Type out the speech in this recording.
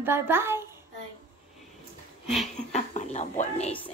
Bye-bye. Bye. My little boy Mason.